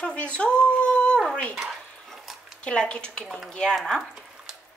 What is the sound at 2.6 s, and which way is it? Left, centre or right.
Speech, centre.